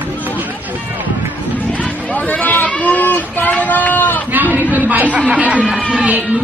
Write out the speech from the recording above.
Start it off, Blue! Start it off! Now hitting for the Bison, the catcher, number 28,